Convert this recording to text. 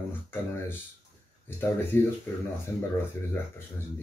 Unos cánones establecidos, pero no hacen valoraciones de las personas.